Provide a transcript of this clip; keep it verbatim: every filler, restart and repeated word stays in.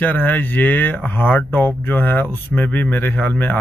है ये hard top जो है उसमें भी मेरे ख्याल में।